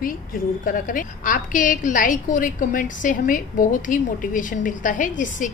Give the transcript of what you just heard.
भी जरूर करा करें। आपके एक लाइक और एक कमेंट से हमें बहुत ही मोटिवेशन मिलता है, जिससे।